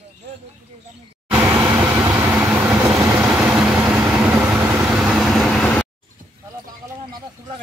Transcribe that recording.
(no speech)